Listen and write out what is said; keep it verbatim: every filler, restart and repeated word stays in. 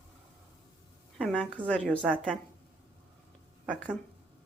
Hemen kızarıyor zaten. Bakın.